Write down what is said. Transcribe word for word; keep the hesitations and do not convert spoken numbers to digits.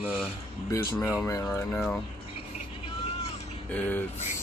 The bitch mailman right now. It's